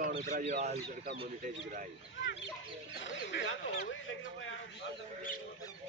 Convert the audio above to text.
जो आज लड़का मोनेटाइज कराई।